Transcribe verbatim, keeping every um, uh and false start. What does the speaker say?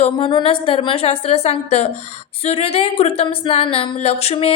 म्हणूनच धर्मशास्त्र सांगतं, सूर्योदय कृतम स्नानम लक्ष्मी.